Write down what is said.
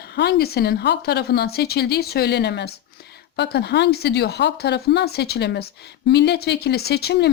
Hangisinin halk tarafından seçildiği söylenemez? Bakın hangisi diyor halk tarafından seçilemez. Milletvekili seçimle